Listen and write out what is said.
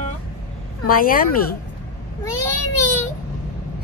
Miami.